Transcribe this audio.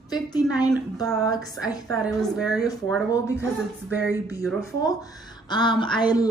59 bucks. I thought it was very affordable because it's very beautiful. I